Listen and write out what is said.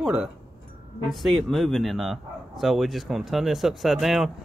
Sorta. You can see it moving in so we're just going to turn this upside down.